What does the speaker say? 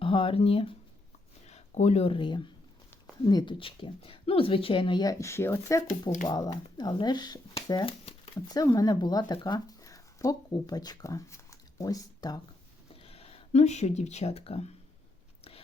Гарні кольори, ниточки. Ну, звичайно, я ще оце купувала, але ж оце в мене була така покупочка. Ось так. Ну що, дівчатка,